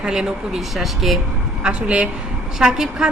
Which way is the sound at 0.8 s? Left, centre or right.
Centre.